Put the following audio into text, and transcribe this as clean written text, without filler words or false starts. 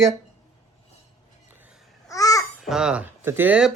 हा, तर ते.